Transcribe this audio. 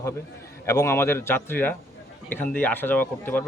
হবে এবং আমাদের যাত্রীরা এখান দিয়ে আসা যাওয়া করতে পারবে।